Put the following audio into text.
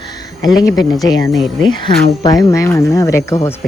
അല്ലെങ്കിൽ പിന്നെ ചെയ്യാമെന്ന് കരുതി. ഉപ്പായും ഉമ്മയും വന്ന് അവരൊക്കെ ഹോസ്പിറ്റലിൽ.